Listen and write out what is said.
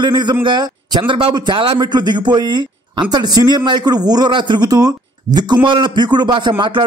నిజంగా చంద్రబాబు చాలా మెట్లు దిగిపోయి అంతటి సీనియర్ నాయకుడు ఊరూరా తిరుగుతూ దిక్కుమాలిన పీకుడు భాష.